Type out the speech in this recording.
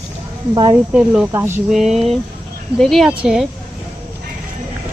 বাড়িতে লোক আসবে, দেরি আছে।